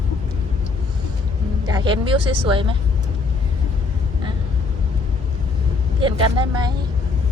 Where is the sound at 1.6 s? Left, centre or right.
Centre.